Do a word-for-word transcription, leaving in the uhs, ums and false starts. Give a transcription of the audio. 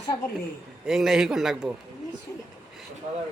এই নাই হিকন লাগবো।